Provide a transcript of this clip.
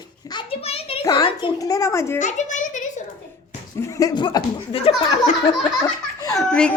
आजी पहिले तरी कान फुटले ना माझे. आजी पहिले तरी सुरू होते.